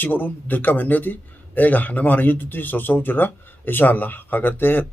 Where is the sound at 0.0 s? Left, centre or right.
Left.